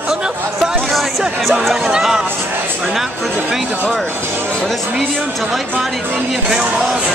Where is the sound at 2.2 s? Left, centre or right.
Right.